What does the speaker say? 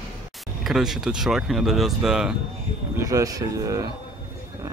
Короче, тут чувак меня довез до ближайшей.